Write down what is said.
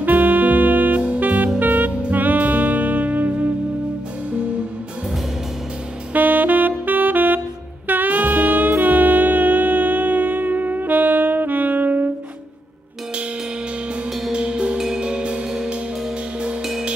(no speech)